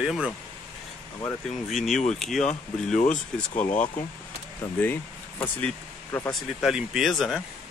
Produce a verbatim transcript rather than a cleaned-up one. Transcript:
Lembram? Agora tem um vinil aqui, ó, brilhoso, que eles colocam também, para facilitar a limpeza, né?